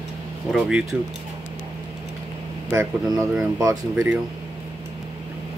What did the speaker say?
What up, YouTube? Back with another unboxing video.